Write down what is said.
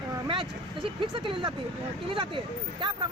Match जशी fix केली जाते त्याप्रमाणे.